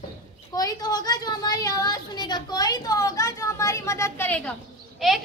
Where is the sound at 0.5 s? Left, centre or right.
Centre.